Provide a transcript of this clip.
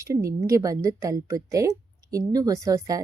ನಿಮಗೆ ಬಂದು ತಲುಪುತ್ತೆ. ಇನ್ನೂ ಹೊಸ ಹೊಸ.